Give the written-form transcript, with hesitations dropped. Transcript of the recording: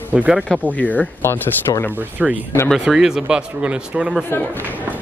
We've got a couple here. On to store number 3. Number 3 is a bust. We're going to store number 4.